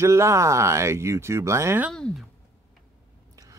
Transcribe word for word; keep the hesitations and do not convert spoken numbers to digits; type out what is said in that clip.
July, YouTube land.